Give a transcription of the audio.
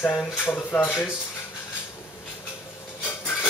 Stand for the flashes.